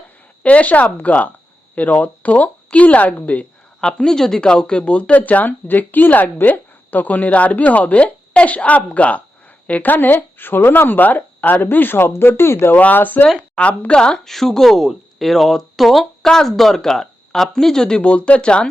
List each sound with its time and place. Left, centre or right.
0.4 s speech: left
3.8 s speech: centre; by 12.7 s left
12.7 s speech: left
13.6 s speech: left
14.3 s speech: centre